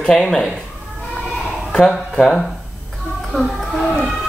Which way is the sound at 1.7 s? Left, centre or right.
Centre.